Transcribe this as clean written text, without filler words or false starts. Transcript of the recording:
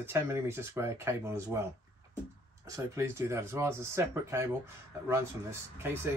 A 10mm square cable as well. So please do that as well. It's a separate cable that runs from this casing.